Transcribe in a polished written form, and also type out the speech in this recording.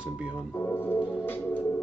And beyond.